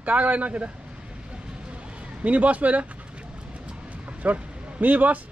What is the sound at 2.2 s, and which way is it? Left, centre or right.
Speech, right.